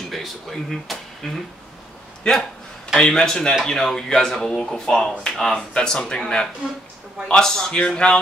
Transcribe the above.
Basically. Yeah. And you mentioned that, you know, you guys have a local following. That's something that us here in town.